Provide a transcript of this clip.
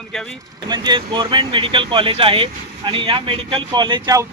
घ्यावी. म्हणजे government medical college आहे आणि या मेडिकल कॉलेजच्या.